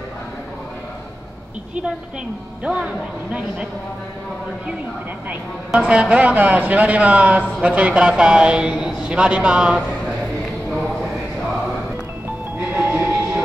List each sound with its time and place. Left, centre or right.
2.6 s a man's voice: centre
5.7 s a man's voice: centre
12.9 s music: centre